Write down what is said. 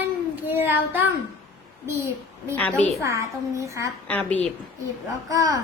คือเราต้อง บีบตรงฝาตรงนี้ครับ บีบ บีบแล้วก็